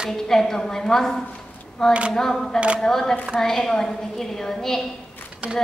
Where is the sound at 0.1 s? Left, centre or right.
Centre.